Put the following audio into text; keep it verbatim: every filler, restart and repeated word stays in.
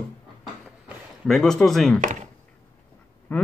Bem gostosinho.